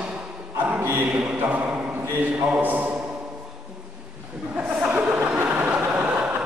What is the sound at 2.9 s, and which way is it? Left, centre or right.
Music, right.